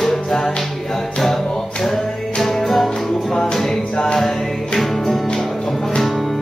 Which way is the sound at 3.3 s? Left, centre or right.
Centre.